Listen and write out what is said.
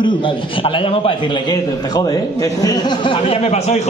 Vale. A la llamo para decirle que te jode, ¿eh? A mí ya me pasó, hijo.